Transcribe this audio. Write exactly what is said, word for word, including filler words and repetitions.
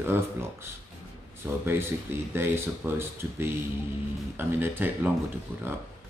Earth blocks. So basically they're supposed to be, I mean, they take longer to put up.